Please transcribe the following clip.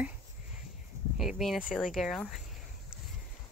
Are you being a silly girl?